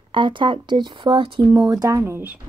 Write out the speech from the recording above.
Attack does 30 more damage.